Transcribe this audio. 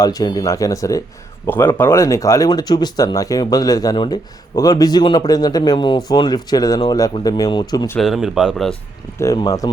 Call చేయండి నాకైనా సరే. ఒకవేళ పర్వాలేదు, నేను ఖాళీగా ఉంటే చూపిస్తాను, నాకేం ఇబ్బంది లేదు కానివ్వండి. ఒకవేళ బిజీగా ఉన్నప్పుడు ఏంటంటే మేము ఫోన్ లిఫ్ట్ చేయలేదనో లేకుంటే మేము చూపించలేదనో మీరు బాధపడాల్సి మాత్రం.